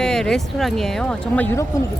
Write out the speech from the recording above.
레스토랑이에요. 정말 유럽 분위기.